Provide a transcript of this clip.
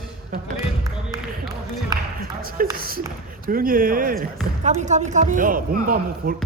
조용히 해. 까비 까비 까비. 야, 몸 봐, 뭐.